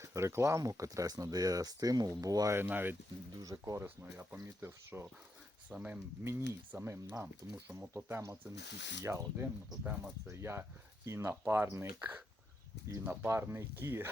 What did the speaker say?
Рекламу, котрась надає стимул, буває навіть дуже корисно. Я помітив, що самим мені, самим нам, тому що мототема — це не тільки я один, мототема — це я і напарник, і напарники.